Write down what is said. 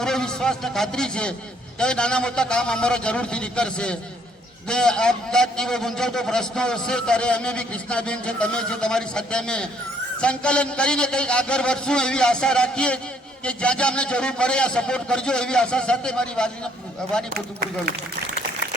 પૂરો વિશ્વાસ ને ખાતરી છે કે નાના મોટા કામ અમારો જરૂરથી નીકળશે. ને આ જાતની કોઈ મૂંઝવતો પ્રશ્નો હશે ત્યારે અમે બી, કૃષ્ણાબેન છે, તમે છે, તમારી સાથે અમે સંકલન કરીને કંઈક આગળ વધશું એવી આશા રાખીએ કે જ્યાં જ્યાં અમને જરૂર પડે આ સપોર્ટ કરજો, એવી આશા સાથે મારી વાણી પૂરી કરું છું.